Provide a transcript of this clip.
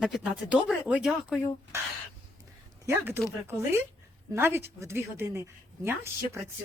На 15. Добре? Ой, дякую. Як добре, коли навіть в 2 години дня ще працює.